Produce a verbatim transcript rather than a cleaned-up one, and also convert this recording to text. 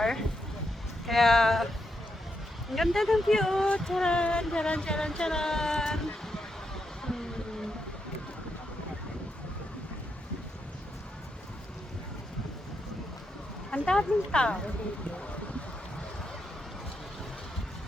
Kaya, ang ganda ng view. Oh. Charan, charan, charan, charan. Hmm. Ang daming tao dito.